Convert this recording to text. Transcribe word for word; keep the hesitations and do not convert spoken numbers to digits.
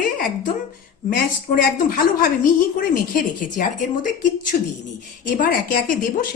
একদম ম্যাশ করে একদম ভালোভাবে মিহি করে মেখে রেখেছি, আর এর মধ্যে কিচ্ছু দিইনি। এবার একে একে দেবো।